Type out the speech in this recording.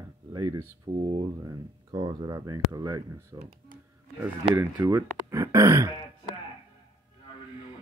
Latest pulls and cards that I've been collecting. So let's get into it.